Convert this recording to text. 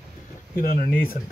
Get underneath and